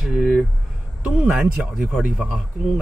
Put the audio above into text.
是东南角这块地方啊，东南。